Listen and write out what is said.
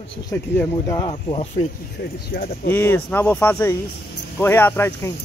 Se você quiser mudar por a frente diferenciada. Isso, não vou fazer isso. Correr atrás de quem.